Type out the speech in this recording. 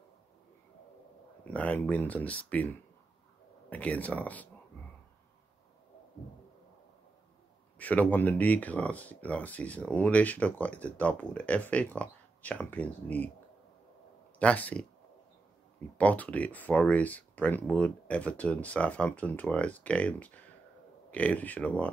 9 wins on the spin against Arsenal. Should have won the league last season. All they should have got is the double, the FA Cup, Champions League. That's it. We bottled it. Forest, Brentford, Everton, Southampton twice. Games we should have won.